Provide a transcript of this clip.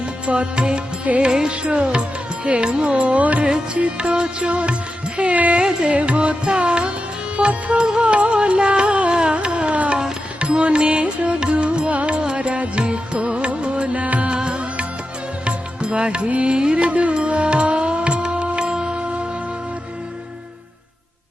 পথে এসো হে মোর চিতচোর, হে দেবতা পথ ভোলা, মনের দুয়ার আজি খোলা, বাহির দুয়ার।